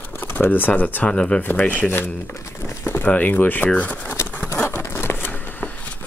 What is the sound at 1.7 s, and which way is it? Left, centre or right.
Speech, left.